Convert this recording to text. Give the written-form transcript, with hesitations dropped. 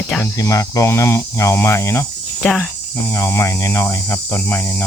จ้ะ เพิ่นสิมักลงน้ำเงาใหม่เนาะ จ้ะ น้ำเงาใหม่น้อยๆครับต้นไม้น้